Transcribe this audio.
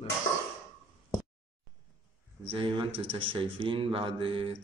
بس زي ما انتوا شايفين بعد.